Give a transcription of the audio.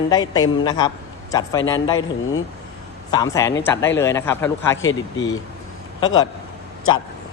ได้เต็มนะครับ จัดไฟแนนซ์ได้ถึง 300,000นี่จัดได้เลยนะครับ ถ้าลูกค้าเครดิตดี ถ้าเกิดจัด